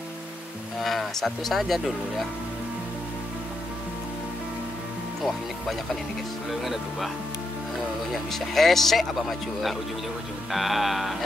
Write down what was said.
Nah, satu saja dulu ya. Wah, ini kebanyakan ini, guys. Leungeun atuh, Bah. Oh, yang bisa hese Abah maju. Nah, ujung-ujung ujung. Tah.